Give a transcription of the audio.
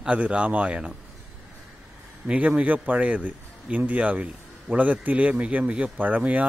அது இராமாயணம். மிக மிக பழையது. இந்தியாவில் உலகத்திலே மிக மிக பழமையான.